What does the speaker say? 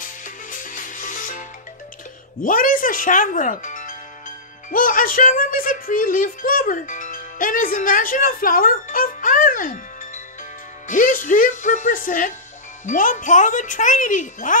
What is a shamrock? Well, a shamrock is a three-leaf clover and is the national flower of Ireland. Each leaf represents one part of the Trinity. Wow.